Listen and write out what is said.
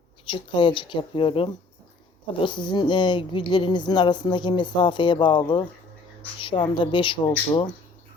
Küçük kayacık yapıyorum. Tabii o sizin güllerinizin arasındaki mesafeye bağlı. Şu anda 5 oldu.